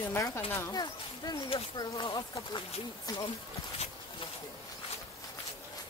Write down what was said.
In America now. Yeah, I've been in the US for the last couple of weeks, Mom.